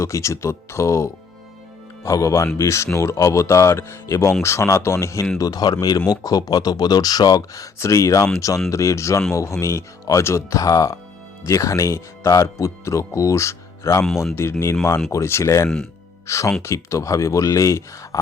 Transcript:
কিছু তথ্য। ভগবান বিষ্ণুর অবতার এবং সনাতন হিন্দু ধর্মের মুখ্য পথপ্রদর্শক শ্রী রামচন্দ্রের জন্মভূমি অযোধ্যা, যেখানে তার পুত্র কুশ রাম মন্দির নির্মাণ করেছিলেন। সংক্ষিপ্তভাবে বললে,